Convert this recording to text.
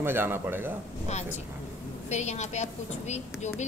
में जाना पड़ेगा। हाँ जी, फिर यहाँ पे आप कुछ भी जो भी।